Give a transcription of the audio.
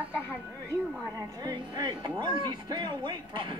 To have you on our team. Hey, Rosie, stay away from it.